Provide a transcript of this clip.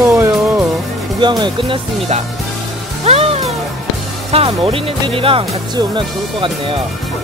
더워요. 구경을 끝냈습니다. 참 어린이들이랑 같이 오면 좋을 것 같네요.